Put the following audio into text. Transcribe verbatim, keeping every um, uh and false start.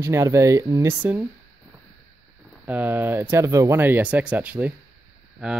Engine out of a Nissan. Uh, it's out of a one eighty S X actually.